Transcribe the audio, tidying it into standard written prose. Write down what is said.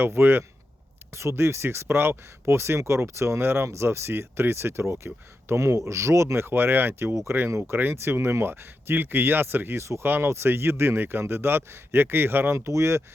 В суди всіх справ по всім корупціонерам за всі 30 років. Тому жодних варіантів України українців нема. Тільки я, Сергій Суханов, це єдиний кандидат, який гарантує.